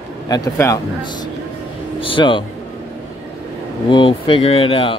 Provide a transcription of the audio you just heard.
At the fountains. So we'll figure it out.